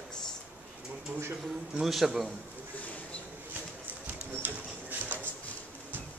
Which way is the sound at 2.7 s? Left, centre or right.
Left.